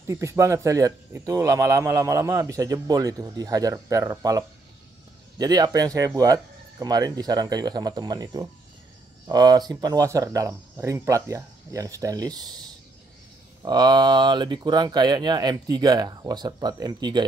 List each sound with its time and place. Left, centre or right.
0.0 s speech: centre